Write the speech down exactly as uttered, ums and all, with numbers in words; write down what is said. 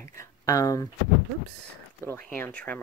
Um, oops, little hand tremor.